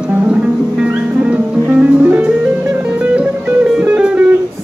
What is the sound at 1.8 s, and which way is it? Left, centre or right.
Music, centre.